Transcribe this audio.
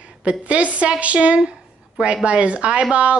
But this section, right by his eyeball,